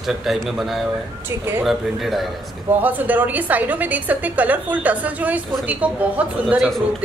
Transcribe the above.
Type में बनाया हुआ है, ठीक है, पूरा प्रिंटेड आएगा इसके। बहुत सुंदर। और ये साइडों में देख सकते हैं कलरफुल टसल जो है इस कुर्ती को बहुत सुंदर एक रूप।